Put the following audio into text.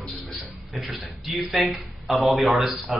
Is missing. Interesting. Do you think of all the artists